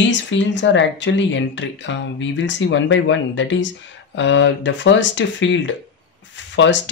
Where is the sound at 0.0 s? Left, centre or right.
Left.